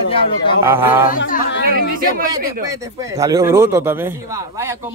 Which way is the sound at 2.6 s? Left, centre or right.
Centre.